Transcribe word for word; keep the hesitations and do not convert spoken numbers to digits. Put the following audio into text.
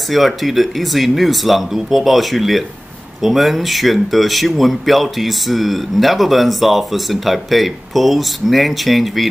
C R T 的 Easy News 朗读播报训练。我们选的新闻标题是 Netherlands Office in Taipei posts name change video。